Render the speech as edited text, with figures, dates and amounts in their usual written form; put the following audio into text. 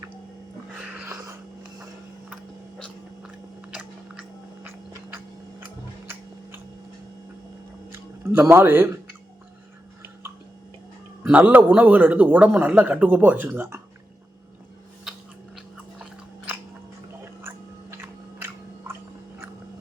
இந்த மாதிரி நல்ல உணவுகள் எடுத்து உடம்பு நல்லா கட்டுக்கோப்பாக வச்சுக்கோங்க.